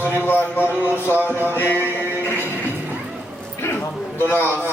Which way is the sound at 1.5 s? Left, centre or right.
Left.